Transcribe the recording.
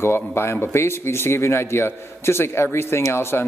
Go out and buy them. But basically, just to give you an idea, just like everything else on